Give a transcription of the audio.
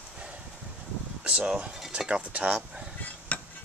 So I'll take off the top.